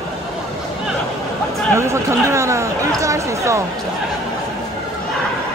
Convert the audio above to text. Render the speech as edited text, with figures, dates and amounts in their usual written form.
여기서 견디면은 1등 할 수 있어.